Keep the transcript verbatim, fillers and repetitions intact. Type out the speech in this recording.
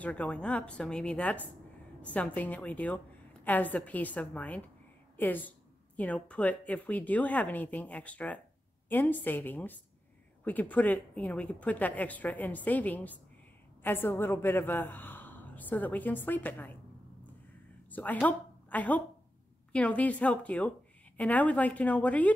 Are going up, so maybe that's something that we do as a peace of mind is, you know, put, if we do have anything extra in savings, we could put it, you know, we could put that extra in savings as a little bit of a, so that we can sleep at night. So I hope, I hope, you know, these helped you. And I would like to know, what are you